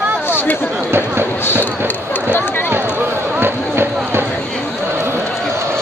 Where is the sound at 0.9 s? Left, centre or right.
Right.